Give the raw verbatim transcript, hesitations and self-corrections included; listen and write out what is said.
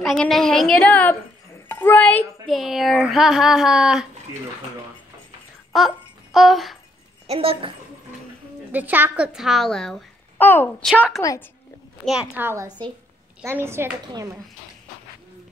I'm gonna hang it up right there. Ha ha ha. Oh, oh. And look, the chocolate's hollow. Oh, chocolate. Yeah, it's hollow, see? Let me show the camera.